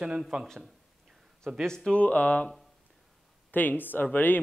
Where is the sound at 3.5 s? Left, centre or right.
Left.